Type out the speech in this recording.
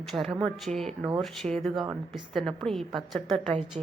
జ్వరం వచ్చి నోరు చేదుగా అనిపిస్తున్నప్పుడు ఈ పచ్చడితో ట్రై చేయండి.